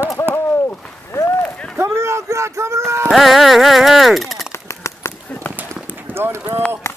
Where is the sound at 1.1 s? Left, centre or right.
Left.